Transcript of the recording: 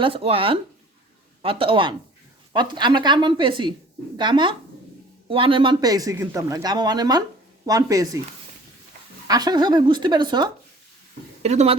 Plus one, অর্থাৎ one. অর্থাৎ আমরা কার মান পেয়েছি? গামা ওয়ানের মান পেয়েছি। কিন্তু আমরা গামা ওয়ানের মান ওয়ান পেয়েছি। আশা করি সবাই বুঝতে পেরেছো। এটা তোমাদের।